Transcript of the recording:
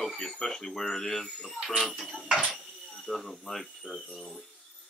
Especially where it is up front. It doesn't like to.